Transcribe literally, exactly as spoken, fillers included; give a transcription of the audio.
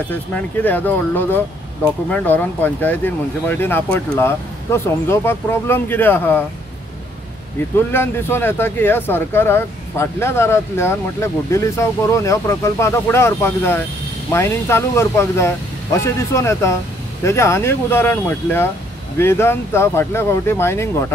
Assessment कितें हेजो व्हडलो जो डॉक्युमेंट व्हरोन पंचायतीन मुन्सिपालिटीन आपटला तो समजोवपाक प्रॉब्लम कितें आहा? हितूंतल्यान दिसून येता की ह्या सरकाराक फाटल्या दारांतल्यान म्हटल्यार गुड्डी लिसांव करून हो प्रकल्प आतां फुडें व्हरपाक जाय, मायनींग चालू करपाक जाय अशें दिसून येता. तेजें आनी एक उदाहरण म्हटल्यार वेदांता फाटल्या फावटी मायनींग घोटाळा.